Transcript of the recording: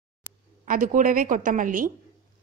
அது கூடவே கொத்தமல்லி.